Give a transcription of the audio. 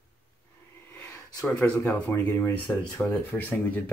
So we're in Fresno, California, getting ready to set a toilet. First thing we did